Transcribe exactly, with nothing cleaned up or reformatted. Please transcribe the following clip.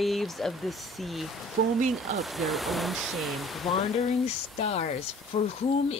Waves of the sea, foaming up their own shame, wandering stars, for whom